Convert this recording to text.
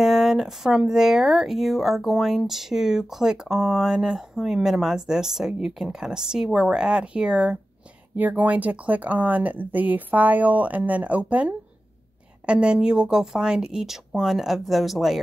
And from there, you are going to click on, let me minimize this so you can kind of see where we're at here. You're going to click on the file and then open, and then you will go find each one of those layers.